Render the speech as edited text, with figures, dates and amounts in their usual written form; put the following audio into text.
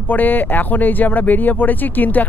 পরে এখন এই যে আমরা বেরিয়ে পড়েছি, কিন্তু।